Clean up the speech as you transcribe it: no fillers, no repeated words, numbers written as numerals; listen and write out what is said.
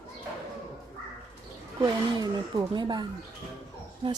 กล้วยอันนี้หนูปลูกในบ้าน